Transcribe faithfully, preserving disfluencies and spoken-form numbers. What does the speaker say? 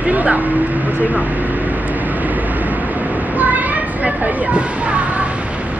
菌枣，我吃一口，还可以。